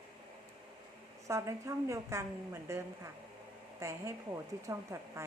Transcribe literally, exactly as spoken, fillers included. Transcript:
สอดในช่องเดียวกันเหมือนเดิมค่ะ แต่ให้โผล่ที่ช่องถัดไป